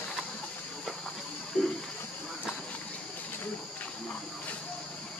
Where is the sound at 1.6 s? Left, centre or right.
Left.